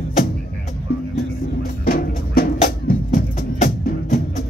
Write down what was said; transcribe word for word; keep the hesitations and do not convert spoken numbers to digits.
(no speech)